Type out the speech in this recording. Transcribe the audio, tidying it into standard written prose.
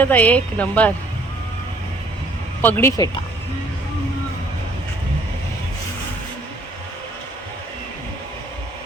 एक नंबर पगडी फेटा.